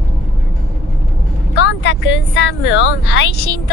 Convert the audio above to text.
ゴンタくんサンムオン配信。